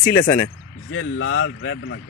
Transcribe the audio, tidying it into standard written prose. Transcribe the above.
लहसुन है? ये लाल रेड रंग।